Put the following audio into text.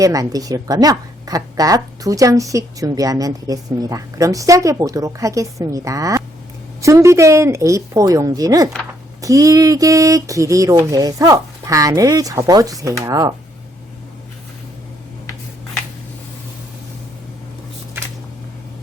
만드실 거면 각각 2장씩 준비하면 되겠습니다. 그럼 시작해 보도록 하겠습니다. 준비된 A4 용지는 길게 길이로 해서 반을 접어주세요.